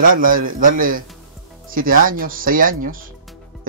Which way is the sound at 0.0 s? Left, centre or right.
Right.